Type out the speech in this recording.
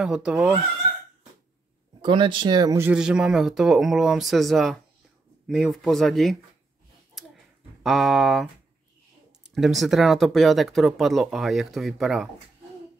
Hotovo. Konečně můžu říct, že máme hotovo, omlouvám se za Miu v pozadí. A jdem se teda na to podívat, jak to dopadlo a jak to vypadá.